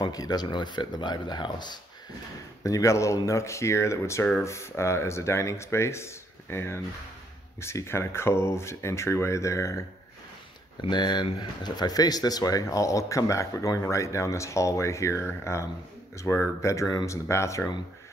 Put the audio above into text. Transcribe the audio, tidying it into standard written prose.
Funky, doesn't really fit the vibe of the house. Then you've got a little nook here that would serve as a dining space, and you see kind of coved entryway there. And then if I face this way, I'll come back, but going right down this hallway here is where bedrooms and the bathroom.